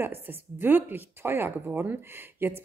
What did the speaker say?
Ist das wirklich teuer geworden. Jetzt